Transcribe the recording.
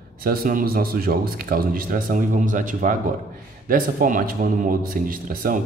Selecionamos nossos jogos que causam distração e vamos ativar agora. Dessa forma, ativando o modo sem distração,